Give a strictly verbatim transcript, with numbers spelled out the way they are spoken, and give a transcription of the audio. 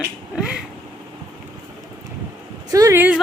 শুধু রিলস।